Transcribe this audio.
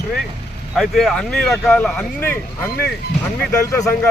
అయితే అన్ని రకాల అన్ని అన్ని అన్ని దళిత సంఘాలు.